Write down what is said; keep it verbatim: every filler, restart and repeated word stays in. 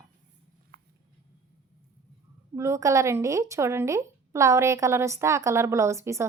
Blue colour అండి. చూడండి, flower ఏ colour వస్తే ఆ colour blouse piece.